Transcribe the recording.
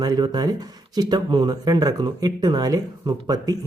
24 ശിഷ്ടം 3, 2 ഇറക്കുന്നു. 8 4 30.